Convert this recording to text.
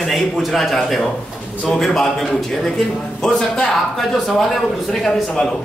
नहीं पूछना चाहते हो तो फिर बाद में पूछिए, लेकिन हो सकता है आपका जो सवाल है वो दूसरे का भी सवाल हो।